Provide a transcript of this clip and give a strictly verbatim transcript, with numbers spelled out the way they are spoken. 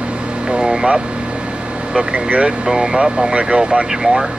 Boom up. Looking good. Boom up. I'm gonna go a bunch more.